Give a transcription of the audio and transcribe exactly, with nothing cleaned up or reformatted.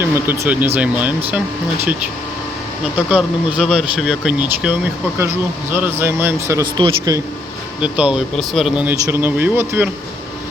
Ми тут сьогодні займаємося. Значить, на токарному завершив я конічки, я вам їх покажу. Зараз займаємося розточкою деталей. Просверлений чорновий отвір.